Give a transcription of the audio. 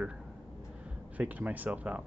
Faked myself out.